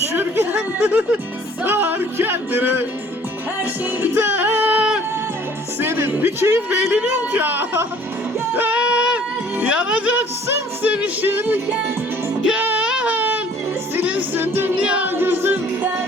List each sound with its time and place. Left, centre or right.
0.1 s speech: right
1.6 s music: right
7.0 s speech: right
8.5 s music: centre
9.6 s speech: centre
12.5 s a sound: centre
14.0 s music: right
14.8 s music: centre